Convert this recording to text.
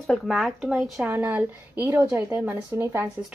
Welcome back to my channel. ఈ రోజు అయితే మన సునీ ఫ్యాన్సీ.